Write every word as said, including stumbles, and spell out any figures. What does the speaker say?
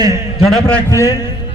ઝડપ રાખીએ.